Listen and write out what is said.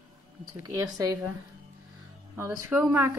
Natuurlijk eerst even alles schoonmaken.